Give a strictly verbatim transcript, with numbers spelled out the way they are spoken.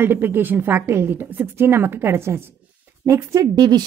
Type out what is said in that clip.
Multiplication fact எழுதிட்டோம். Sixteen நமக்கு கிடைச்சாச்சு. Next division.